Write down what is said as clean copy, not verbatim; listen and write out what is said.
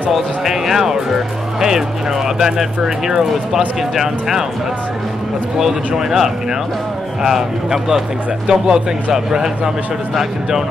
All just hang out, or hey, you know, A Bad Night for a Hero is busking downtown. Let's blow the joint up, you know? Don't blow things up. Don't blow things up. Redheaded Zombie Show does not condone